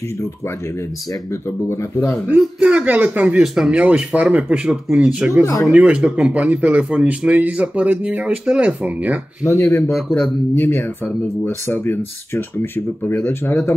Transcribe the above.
Jakiś drut kładzie, więc jakby to było naturalne. No tak, ale tam wiesz, tam miałeś farmę pośrodku niczego, no tak, dzwoniłeś do kompanii telefonicznej i za parę dni miałeś telefon, nie? No nie wiem, bo akurat nie miałem farmy w USA, więc ciężko mi się wypowiadać, no ale tam